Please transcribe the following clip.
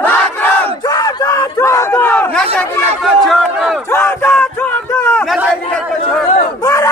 छोड़ दो, छोड़ दो। नशे की लत को छोड़ दो। छोड़ दो, छोड़ दो। नशे की लत को छोड़ दो।